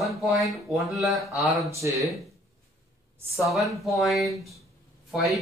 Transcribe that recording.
7.1ல ஆரம்பிச்சு 7.5.